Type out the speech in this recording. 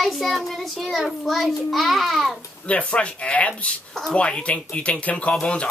I said I'm gonna see their fresh abs. Their fresh abs? Why, you think Tim Carbone's a